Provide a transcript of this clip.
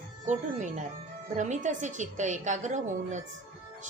कोठून मिळणार? भ्रमित असे चित्त एकाग्र होऊनच.